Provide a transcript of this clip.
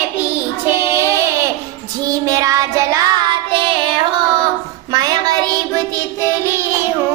पीछे जी मेरा जलाते हो, मैं गरीब तितली हूँ।